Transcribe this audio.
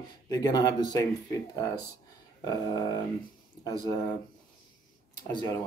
They're gonna have the same fit as the other one.